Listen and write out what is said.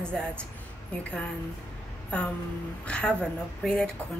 That you can have an upgraded.